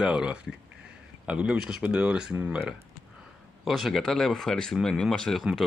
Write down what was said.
Ώρο αυτή. Να δουλεύεις 25 ώρες την ημέρα. Όσο για τα άλλα, ευχαριστημένοι είμαστε, έχουμε το